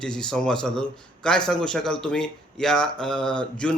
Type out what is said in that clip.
संवाद साधू. काय सांगू शकाल तुम्ही या जून?